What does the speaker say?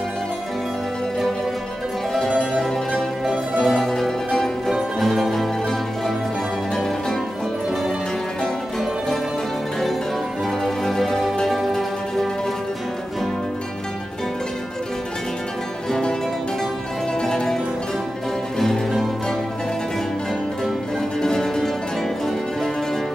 (no speech)